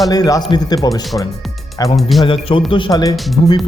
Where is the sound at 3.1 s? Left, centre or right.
Centre.